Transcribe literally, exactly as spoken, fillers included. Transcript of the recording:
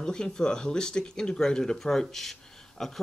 Looking for a holistic, integrated approach across.